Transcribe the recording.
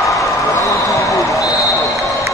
What I want you to do is